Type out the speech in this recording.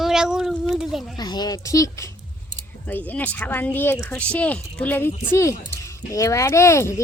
নোংরা গরু মুতবে না। হ্যাঁ ঠিক, ওই জন্য সাবান দিয়ে ঘষে তুলে দিচ্ছি। এবারে।